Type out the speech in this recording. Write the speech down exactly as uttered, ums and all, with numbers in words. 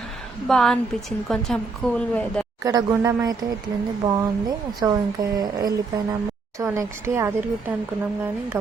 బాగా అనిపించింది, కొంచెం కూల్ వెదర్. ఇక్కడ గుండం అయితే ఇట్లుంది, బాగుంది. సో ఇంకా వెళ్ళిపోయినాము. సో నెక్స్ట్ యాదగిరిగుట్ట అనుకున్నాం కానీ ఇంకా.